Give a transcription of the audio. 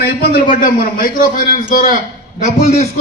ఇబ్బందులు పడ్డాం. మనం మైక్రో ఫైనాన్స్ ద్వారా డబ్బులు తీసుకు.